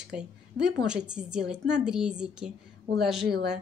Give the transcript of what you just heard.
Вы можете сделать надрезики. Уложила.